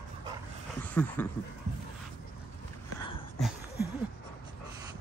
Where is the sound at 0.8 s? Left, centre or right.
Centre.